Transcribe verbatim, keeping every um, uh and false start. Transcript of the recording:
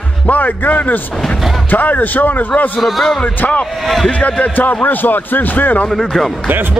My goodness. Tiger showing his wrestling ability top. He's got that top wrist lock cinched in on the newcomer. That's